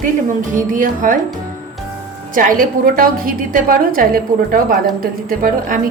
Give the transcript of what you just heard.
তেল এবং ঘি দিয়ে হয়। চাইলে পুরোটাও ঘি দিতে পারো, চাইলে পুরোটাও বাদাম তেল দিতে পারো। আমি